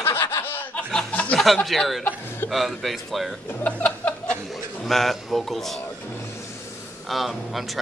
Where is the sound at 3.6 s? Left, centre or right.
Left.